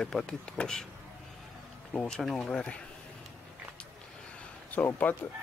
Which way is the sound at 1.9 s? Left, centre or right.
Centre.